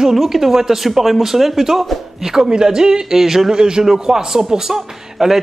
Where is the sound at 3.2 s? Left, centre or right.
Centre.